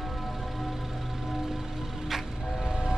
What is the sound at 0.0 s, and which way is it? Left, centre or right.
Music, centre.